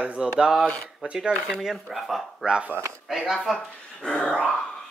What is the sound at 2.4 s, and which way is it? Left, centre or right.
Speech, centre.